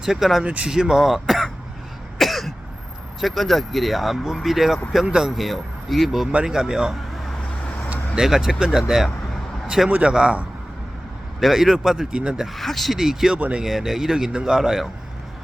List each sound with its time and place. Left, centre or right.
0.0 s a man's voice: centre
0.4 s speech: right
0.7 s speech: centre
2.1 s cough: centre
3.2 s a man's voice: centre
6.3 s a man's voice: centre
11.3 s speech: centre
12.5 s a man's voice: centre